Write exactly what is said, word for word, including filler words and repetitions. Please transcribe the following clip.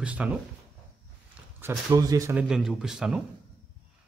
చూపిస్తాను. ఒకసారి క్లోజ్ చేసి అనేది నేను చూపిస్తాను.